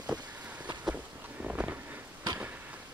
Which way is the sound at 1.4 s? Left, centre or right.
Right.